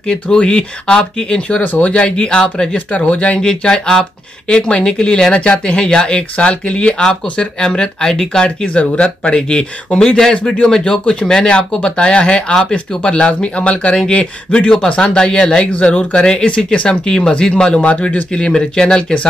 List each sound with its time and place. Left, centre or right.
0.0 s speech: left
1.6 s speech: left
1.9 s speech: left
2.9 s speech: left
3.4 s speech: centre
8.6 s speech: left; by 10.3 s centre
10.3 s speech: left
10.6 s speech: centre
17.7 s speech: left
18.0 s speech: left